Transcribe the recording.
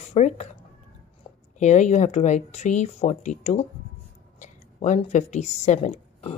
Work. Here you have to write 342, 157.